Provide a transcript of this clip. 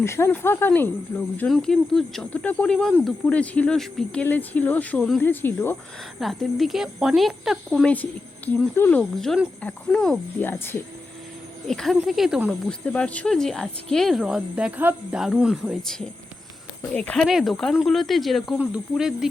শুনশান ফাঁকা নেই, লোকজন কিন্তু যতটা পরিমাণ দুপুরে ছিল, বিকেলে ছিল, সন্ধে ছিল, রাতের দিকে অনেকটা কমেছে, কিন্তু লোকজন এখনও অবধি আছে। এখান থেকেই তোমরা বুঝতে পারছো যে আজকে রথ দেখা দারুণ হয়েছে। এখানে দোকানগুলোতে যেরকম দুপুরের দিকে।